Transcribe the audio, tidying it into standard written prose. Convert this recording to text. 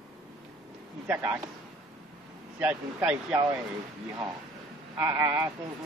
伊才共写一张介绍的下时吼，所。